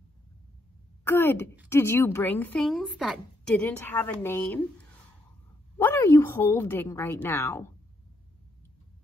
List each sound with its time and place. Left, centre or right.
1.0 s a woman's voice: centre
5.8 s a woman's voice: centre